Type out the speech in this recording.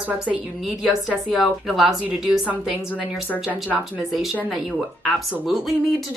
Website, you need Yoast SEO. It allows you to do some things within your search engine optimization that you absolutely need to